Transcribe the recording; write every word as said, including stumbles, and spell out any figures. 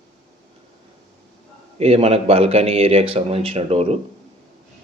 ఇది మనకు బాల్కనీ ఏరియాకి సంబంధించిన డోరు.